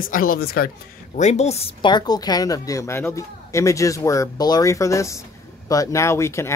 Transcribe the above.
I love this card. Rainbow Sparklecannon of Doom. I know the images were blurry for this, but now we can